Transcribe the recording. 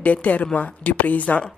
Des termes du président.